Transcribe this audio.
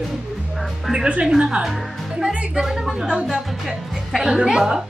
Hindi ko siya hinahalo. Pero gano'n naman daw dapat kainin. Talaga ba?